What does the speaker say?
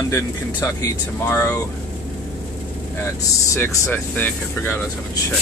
London, Kentucky tomorrow at 6, I think. I forgot I was going to check.